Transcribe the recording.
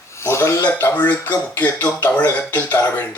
முதல்ல தமிழுக்கு முக்கியத்துவம் தமிழகத்தில் தர வேண்டும்.